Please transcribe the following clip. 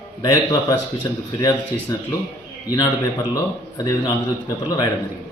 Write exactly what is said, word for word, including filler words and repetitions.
Director of ప్రాసిక్యూషన్కి ఫిర్యాదు చేసినట్లు ఈనాడు పేపర్లో, అదేవిధంగా ఆంధ్రజ్యోతి పేపర్లో రాయడం జరిగింది.